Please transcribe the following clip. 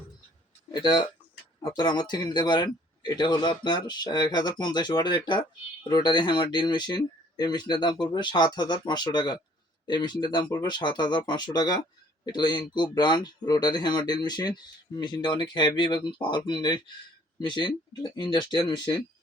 এটা আপনারা আমার থেকে নিতে পারেন। এটা হলো আপনার 1050 ওয়াটের একটা rotary hammer drill machine. এই মেশিনটার দাম পড়বে 7500 টাকা। এই মেশিনটার দাম পড়বে 7500 টাকা। এটা হলো ইনকু brand rotary hammer drill machine. মেশিনটা অনেক হেভি এবং পাওয়ারফুল মেশিন, এটা ইন্ডাস্ট্রিয়াল মেশিন।